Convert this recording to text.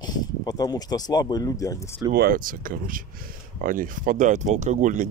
Потому что слабые люди, они сливаются, короче. Они впадают в алкогольный.